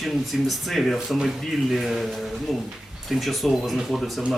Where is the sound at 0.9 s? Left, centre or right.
Centre.